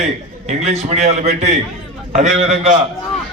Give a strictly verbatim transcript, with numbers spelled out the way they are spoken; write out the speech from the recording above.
English మీడియాలు పెట్టి, అదేవిధంగా.